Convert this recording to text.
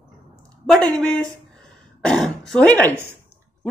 But anyways, so hey guys,